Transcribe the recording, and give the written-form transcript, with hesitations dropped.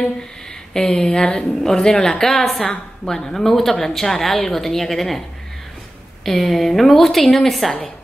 Ordeno la casa. Bueno, no me gusta planchar, algo tenía que tener. No me gusta y no me sale.